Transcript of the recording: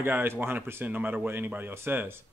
Guys, 100% no matter what anybody else says.